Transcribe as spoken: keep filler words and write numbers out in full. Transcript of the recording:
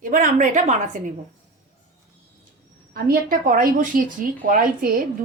এবার আমরা এটা বানাতে নেব। আমি একটা কড়াই বসিয়েছি, কড়াইতে।